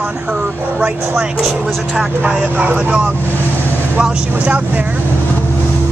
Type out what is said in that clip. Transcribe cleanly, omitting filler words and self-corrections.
On her right flank. She was attacked by a dog while she was out there.